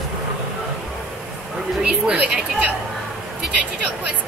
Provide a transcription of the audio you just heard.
It's good. Ah, cucuk. Cucuk, cucuk kuat.